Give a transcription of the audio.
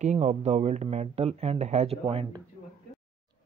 King of the World Medal and has point.